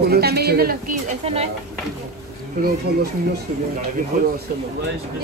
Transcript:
Están midiendo los kilos. Ese no es. Pero pour la c'est bien.